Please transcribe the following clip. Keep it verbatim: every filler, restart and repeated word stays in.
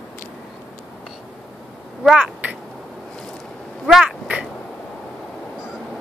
Rock. Rock.